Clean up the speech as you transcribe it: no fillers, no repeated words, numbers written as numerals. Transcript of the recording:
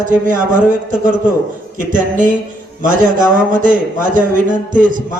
मी आभार व्यक्त करतो की त्यांनी माझ्या गावामध्ये माझ्या विनंतीस.